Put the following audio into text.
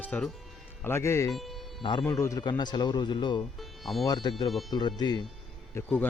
చేస్తారు. అలాగే నార్మల్ రోజుల కన్నా సెలవు రోజుల్లో అమ్మవారి దగ్గర భక్తుల రద్దీ ఎక్కువగా.